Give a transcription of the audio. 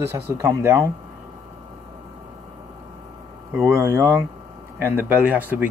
This has to come down. We're young, and the belly has to be